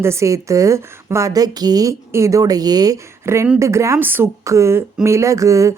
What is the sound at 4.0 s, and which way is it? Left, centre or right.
Speech, right.